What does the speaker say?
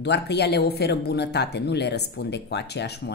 Doar că ea le oferă bunătate, nu le răspunde cu aceeași monedă.